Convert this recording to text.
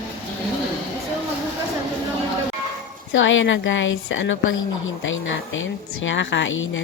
So, maghugas, andun lang yung So, ayan na guys, ano pang hinihintay natin? Siya, kainan.